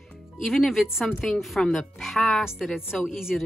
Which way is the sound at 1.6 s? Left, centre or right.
Centre.